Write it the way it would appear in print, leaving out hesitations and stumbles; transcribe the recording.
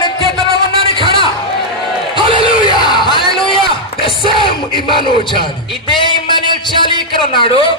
నిత్యతలో ఉన్నాను ఇక్కడ. Hallelujah. Hallelujah. The same Emmanuel Charlie. ఇదే ఇమ్మానుయేల్ చార్లీ ఇక్కడ ఉన్నాడు.